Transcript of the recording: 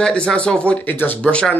Like this and so forth, it just brush on.